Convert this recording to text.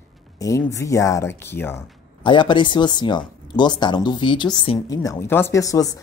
Enviar aqui, ó. Aí apareceu assim, ó. Gostaram do vídeo? Sim e não. Então as pessoas